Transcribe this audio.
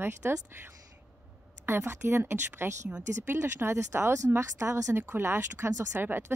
Möchtest, einfach denen entsprechen. Und diese Bilder schneidest du aus und machst daraus eine Collage. Du kannst auch selber etwas